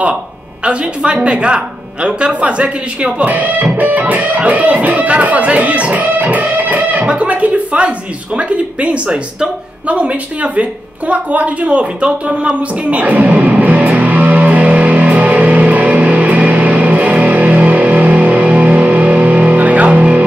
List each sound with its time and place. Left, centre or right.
1.2 s speech: right
15.7 s music: right